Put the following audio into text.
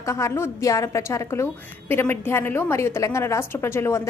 శాకాహారులు, ధ్యాన ప్రచారకులు, పిరమిడ్ ధ్యానులు మరియు తెలంగాణ రాష్ట్ర ప్రజలు అందరూ.